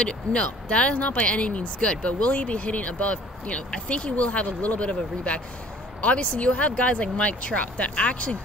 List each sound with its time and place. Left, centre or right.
0.0 s speech: left